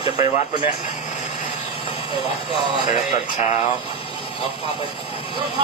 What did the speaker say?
จะไปวัดวันเนี้ย ไปวัดก่อน ไปวัดตอนเช้า เอาข้าวไป